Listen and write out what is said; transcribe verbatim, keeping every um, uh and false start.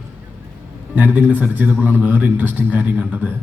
ഞാനിതിങ്ങനെ search ചെയ്തപ്പോഴാണ് വേറെ interesting കാര്യം കണ്ടത്.